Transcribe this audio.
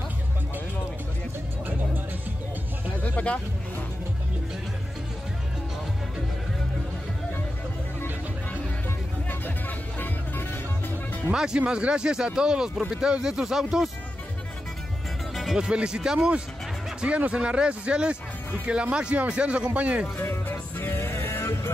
Modelo Victoria. Estoy para acá. Máximas gracias a todos los propietarios de estos autos. Los felicitamos. Síganos en las redes sociales y que la máxima velocidad nos acompañe.